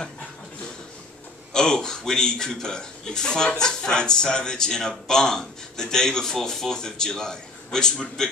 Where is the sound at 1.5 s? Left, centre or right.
Centre.